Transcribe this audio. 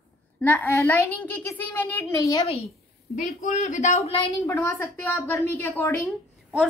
ना लाइनिंग की किसी में नीड नहीं है भाई, बिल्कुल विदाउट लाइनिंग बनवा सकते हो आप गर्मी के अकॉर्डिंग। और।